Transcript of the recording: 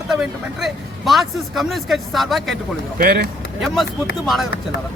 வேண்டும் என்று Marxist communist கட்சி சார்பாக கேட்டுக்கொள்கிறோம். பேரு MS முத்து, மாநகர செயலாளர்.